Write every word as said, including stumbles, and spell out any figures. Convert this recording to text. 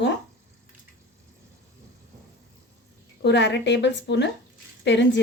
ஒரு அரை table spoon பெருஞ்சீரகம்.